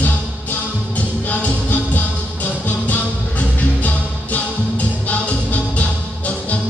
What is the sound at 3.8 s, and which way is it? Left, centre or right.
Music, left.